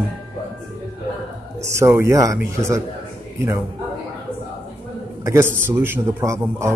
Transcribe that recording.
So yeah, I mean, because I guess the solution to the problem of